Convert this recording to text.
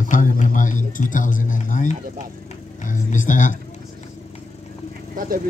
I can't remember in 2009, Mr.